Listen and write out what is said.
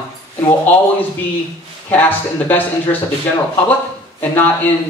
and will always be cast in the best interest of the general public and not in